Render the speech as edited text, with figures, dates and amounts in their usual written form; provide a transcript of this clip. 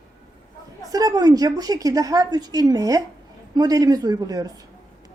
Sıra boyunca bu şekilde her 3 ilmeğe modelimizi uyguluyoruz.